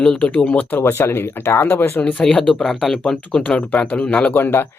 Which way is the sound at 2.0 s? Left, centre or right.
Centre.